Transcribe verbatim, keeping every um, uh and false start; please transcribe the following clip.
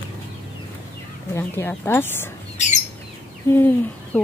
Yang di atas. Ih,